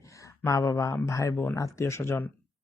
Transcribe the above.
মা বাবা, ভাই বোন, আত্মীয় স্বজন।